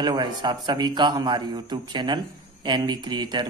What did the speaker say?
Hello guys, आप सभी का हमारे YouTube channel NB creator.